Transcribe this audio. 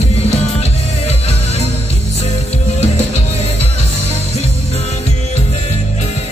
Primavera, incendio de nuevas y un ambiente.